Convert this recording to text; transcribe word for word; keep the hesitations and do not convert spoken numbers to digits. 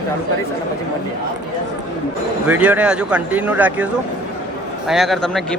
ચાલુ કરીશ અને પછી મળીએ. વિડીયોને હજુ કન્ટિન્યુ રાખીશું. અહીંયા આગળ તમને ગિફ્ટ.